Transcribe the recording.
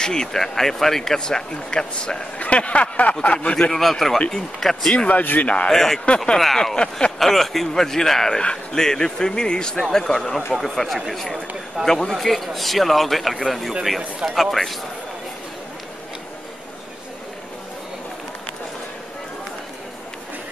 Riuscita a fare incazzare, potremmo dire un'altra cosa, incazzare, invaginare, ecco, bravo. Allora, immaginare le femministe, la cosa non può che farci piacere. Dopodiché sia lode al gran Dio Priapo. A presto.